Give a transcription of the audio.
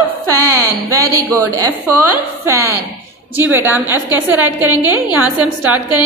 Fan. Very good. F for fan. जी बेटा, हम F कैसे राइट करेंगे? यहाँ से हम स्टार्ट करेंगे।